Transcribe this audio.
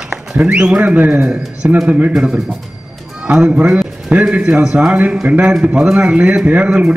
2 முறை அந்த சின்னத்தை மீட்டெடுத்திருக்கோம். அதுக்கு பிறகு எதிர்கட்சி ஸ்டாலின் 2016 தேர்தல்.